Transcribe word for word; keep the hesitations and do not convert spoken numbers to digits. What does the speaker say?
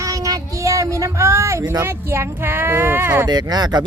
งาเกียงมีน้ำอ้อย มีน้ำ มีงาเกียงค่ะ เออข้าวแดกง่ากับ